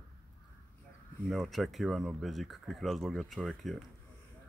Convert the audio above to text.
Neočekivano, bez ikakvih razloga, čovjek je